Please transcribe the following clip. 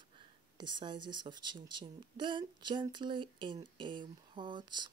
the sizes of chinchin. Then gently in a hot